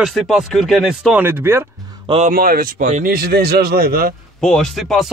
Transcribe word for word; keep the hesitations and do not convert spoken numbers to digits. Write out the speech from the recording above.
Është sipas Kyrgyzstanit bir. Uh, maj veç pak. E njëshit e në gjashtëdhjetë, a? Po, është sipas.